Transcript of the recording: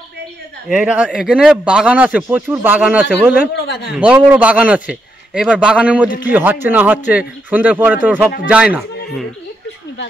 এরা এখানে বাগান আছে, প্রচুর বাগান আছে, বুঝলেন, বড় বড় বাগান আছে। এবার বাগানের মধ্যে কি হচ্ছে না হচ্ছে সন্ধ্যের পরে তো সব যায় না।